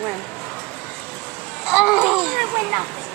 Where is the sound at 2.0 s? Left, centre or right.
Centre.